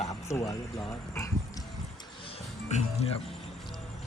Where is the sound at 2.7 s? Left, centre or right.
Centre.